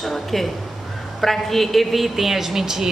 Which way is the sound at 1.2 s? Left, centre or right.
Centre.